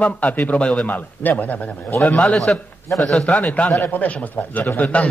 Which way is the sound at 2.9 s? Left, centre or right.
Centre.